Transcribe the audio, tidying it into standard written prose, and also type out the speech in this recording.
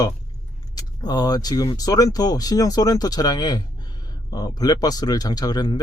지금 쏘렌토, 신형 쏘렌토 차량에 블랙박스를 장착을 했는데.